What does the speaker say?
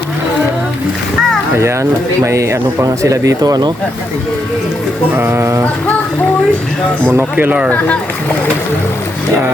Ayan, may ano pa nga sila dito, ano? Monocular.